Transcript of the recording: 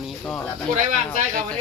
นี้ก็ ผู้ใดว่างใส่เข้ามา